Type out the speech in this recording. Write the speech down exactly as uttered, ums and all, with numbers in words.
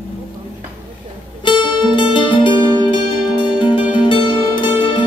(no speech)